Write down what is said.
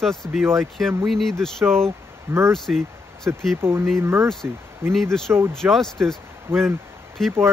Us to be like him. We need to show mercy to people who need mercy. We need to show justice when people are